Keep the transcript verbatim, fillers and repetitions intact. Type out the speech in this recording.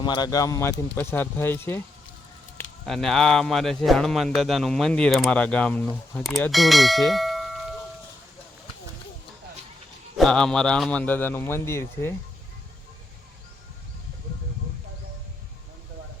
અમારા ગામમાંથી પસાર થાય છે. અને આ અમારે છે હનુમાન દાદાનું મંદિર, અમારા ગામનું હજી અધૂરું છે. આ અમારા હનુમાન દાદાનું મંદિર છે.